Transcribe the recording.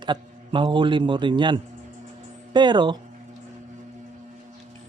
At mahuhuli mo rin yan. Pero,